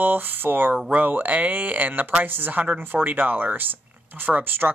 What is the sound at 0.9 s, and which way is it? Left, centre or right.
Speech, right.